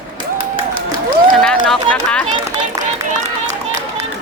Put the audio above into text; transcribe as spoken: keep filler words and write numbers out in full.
ชนะน็อกนะคะ